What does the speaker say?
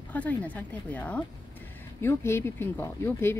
퍼져 있는 상태고요. 요 베이비 핑거, 요 베이비.